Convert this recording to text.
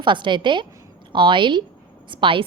First అయితే oil, spice.